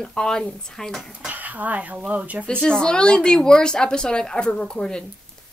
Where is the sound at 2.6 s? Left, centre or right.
Centre.